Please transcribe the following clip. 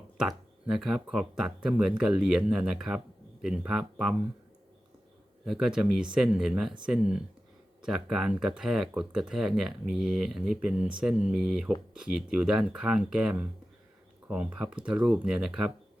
ตัดนะครับ ขอบตัดก็เหมือนกับเหรียญนะครับ เป็นพระปั๊ม แล้วก็จะมีเส้นเห็นไหมเส้น จากการกระแทกกดกระแทกเนี่ยมีอันนี้เป็นเส้นมี6ขีดอยู่ด้านข้างแก้ม ของพระพุทธรูปเนี่ยนะครับ